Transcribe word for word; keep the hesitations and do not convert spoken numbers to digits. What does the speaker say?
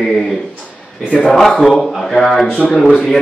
Este trabajo acá en Sucre, que ya.